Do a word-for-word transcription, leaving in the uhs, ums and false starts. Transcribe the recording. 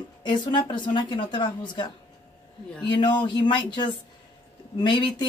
Es una persona que no te va a juzgar. Yeah. You know, he might just maybe think.